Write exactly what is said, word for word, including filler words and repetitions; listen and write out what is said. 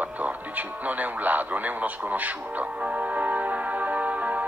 Quattordici non è un ladro né uno sconosciuto.